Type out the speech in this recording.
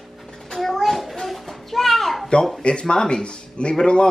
No, wait, Don't, it's mommy's. Leave it alone.